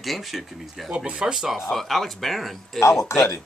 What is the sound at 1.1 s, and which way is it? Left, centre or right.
Speech, right.